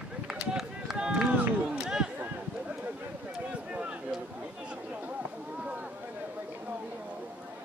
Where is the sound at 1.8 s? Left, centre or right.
Centre.